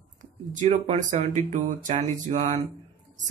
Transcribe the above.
0.72 Chinese yuan,